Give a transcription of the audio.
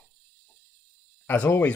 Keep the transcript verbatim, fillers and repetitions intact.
As always,